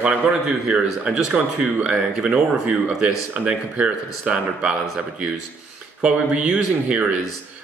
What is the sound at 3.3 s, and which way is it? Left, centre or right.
A man's voice, centre.